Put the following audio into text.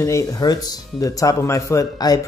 It hurts the top of my foot. I